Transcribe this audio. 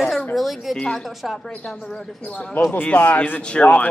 There's a really good taco shop right down the road if you want to. Local spots. He's a Cheerwine.